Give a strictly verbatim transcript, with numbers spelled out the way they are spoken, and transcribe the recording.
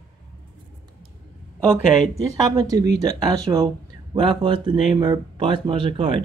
Okay, this happened to be the actual Raffles the Namer Box Monster card.